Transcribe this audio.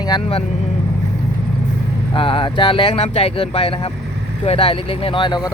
งั้นมัน จะแรงน้ำใจเกินไปนะครับ ช่วยได้เล็กๆน้อยๆเราก็